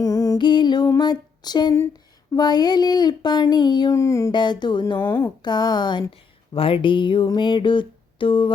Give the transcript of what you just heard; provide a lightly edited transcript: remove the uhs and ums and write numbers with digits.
എങ്കിലുമച്ഛൻ വയലിൽ പണിയുണ്ടതു നോക്കാൻ വടിയുമെടുത്തു.